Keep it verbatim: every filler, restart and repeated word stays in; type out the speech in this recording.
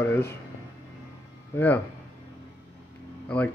It is. Yeah, I like.